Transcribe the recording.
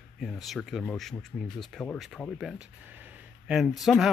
in a circular motion, which means this pillar is probably bent. And somehow